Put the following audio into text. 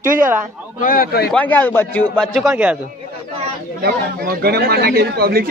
બચ્ચું છે લા. કોણ ક્યાં હતું બચ્ચું? બચ્ચું કોણ ક્યાં હતું? મગને માના કે પબ્લિક.